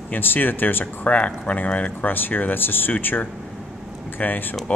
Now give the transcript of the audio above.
You can see that there's a crack running right across here. That's a suture. Okay, so